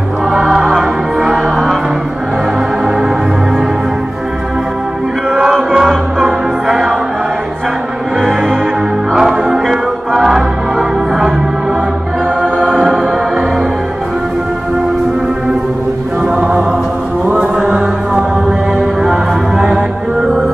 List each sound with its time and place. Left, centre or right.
0.3 s music: centre
1.3 s music: centre
5.3 s music: centre
8.2 s music: centre
9.1 s music: centre
12.4 s music: centre
16.3 s music: centre